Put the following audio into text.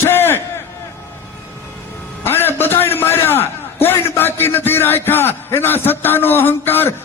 છે. અને બધાને માર્યા, કોઈને બાકી નથી રાખ્યા. એના સત્તાનો અહંકાર.